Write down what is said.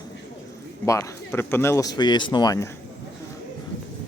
Бар припинило своє існування.